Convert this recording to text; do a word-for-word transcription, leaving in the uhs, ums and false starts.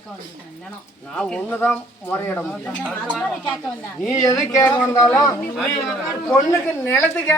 நான் ஒண்ணுதான் முறையிட முடியும். நீ எது கேட்க வந்தாலும் பொண்ணுக்கு நிலத்துக்கு.